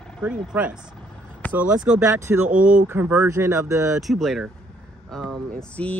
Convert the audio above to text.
Pretty impressed. So let's go back to the old conversion of the Tubulator and see